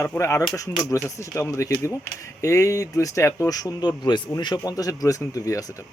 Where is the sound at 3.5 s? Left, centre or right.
Left.